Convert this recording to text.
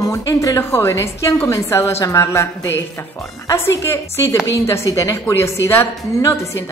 Entre los jóvenes que han comenzado a llamarla de esta forma. Así que si te pintas, si tenés curiosidad, no te sientas